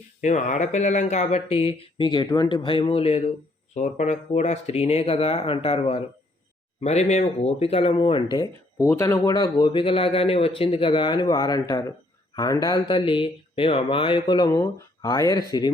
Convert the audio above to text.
మేము ఆడపిల్లలం కాబట్టి మీకు ఎటువంటి భయము లేదు. శూర్పణఖ కూడా స్త్రీనే కదా అంటారు వారు. మరి మేము గోపికలము అంటే పూతన కూడా గోపికలాగానే వచ్చింది కదా అని వారంటారు. ఆండాళ్ తల్లి మేము అమాయకులము, ఆయర్.